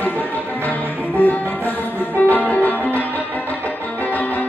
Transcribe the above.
من ايديه بتاخدي.